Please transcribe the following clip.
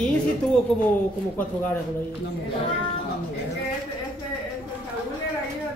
Sí, tuvo como 4 hogares por ahí. Es que ese Saúl era hija.